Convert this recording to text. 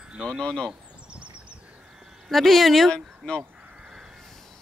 No, no, no. Labi yoniu. No.